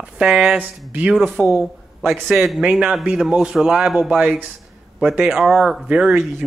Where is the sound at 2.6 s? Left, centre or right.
Centre.